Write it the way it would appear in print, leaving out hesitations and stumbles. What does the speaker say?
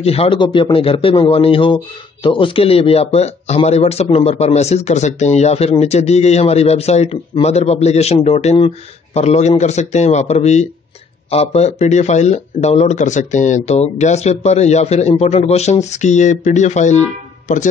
की hard copy अपने घर पे मंगवानी हो तो उसके लिए भी आप हमारे व्हाट्सएप नंबर पर मैसेज कर सकते हैं, या फिर नीचे दी गई हमारी वेबसाइट motherpublication.in पर लॉगिन कर सकते हैं, वहाँ पर भी आप PDF file download कर सकते हैं। तो गैस पेपर या फिर इम्पोर्टेंट क्वेश्चंस की ये PDF file purchase.